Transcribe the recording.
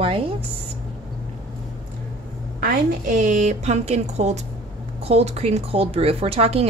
Weiss. I'm a pumpkin cold cream cold brew. If we're talking